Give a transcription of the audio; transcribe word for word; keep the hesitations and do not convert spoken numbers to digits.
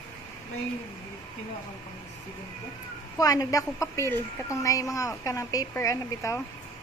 May kinuha kang pang ko. Kuan nagdako papel katong nay mga kanang paper ano bitaw.